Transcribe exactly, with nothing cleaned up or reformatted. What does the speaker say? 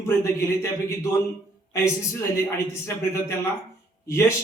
प्रयत्न केले, त्यापैकी दोन अयशस्वी झाले आणि तिसऱ्या प्रयत्नात त्यांना यश.